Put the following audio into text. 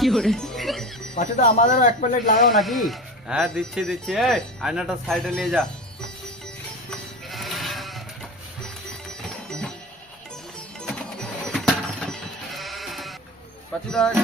পাঁচুদা, আমাদেরও এক প্লেট লাগাও নাকি? হ্যাঁ, দিচ্ছি দিচ্ছি। এই আয়নাটা সাইডে নিয়ে যা। পাঁচুদা।